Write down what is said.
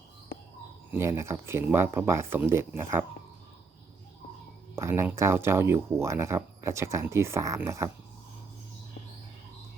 เนี่ยนะครับ เขียนว่าพระบาทสมเด็จนะครับ พระนั่งเกล้าเจ้าอยู่หัวนะครับ รัชกาลที่3นะครับ